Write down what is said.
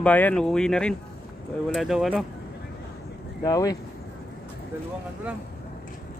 Bayan, uuwi na rin. Wala daw ano. Dawi. Dalawang ano lang.